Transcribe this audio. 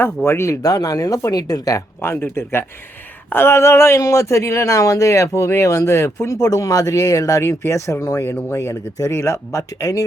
வழியில் தான் நான் என்ன பண்ணிகிட்டு இருக்கேன், வாழ்ந்துகிட்டு இருக்கேன். அதனால தான் என்னமோ தெரியல, நான் வந்து எப்போவுமே வந்து புண்படும் மாதிரியே எல்லாரையும் பேசுகிறனோ என்னமோ எனக்கு தெரியல. But any.